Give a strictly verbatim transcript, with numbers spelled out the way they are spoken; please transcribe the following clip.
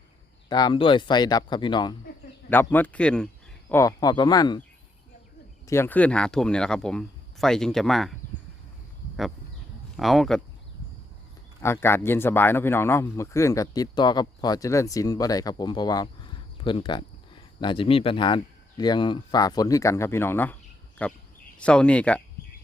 ตามด้วยไฟดับครับพี่น้อง ดับเมดขึ้นอ้อหอดประมาณ เที่ยงคืนหาทุ่มเนี่ยแหละครับผมไฟจึงจะมา ครับ เอาก็ อากาศเย็นสบายเนาะพี่น้องเนาะเมื่อคืนก็ติดต่อกับพอเจริญศิลป์บ่ได้ครับผมเพราะว่าเพิ่นก็ น่าจะมีปัญหาเรื่องฝ่าฝนคือกันครับพี่น้องเนาะครับเช้านี้ก็